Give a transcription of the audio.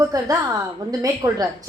தான் வந்து மேற்கொள்றார்.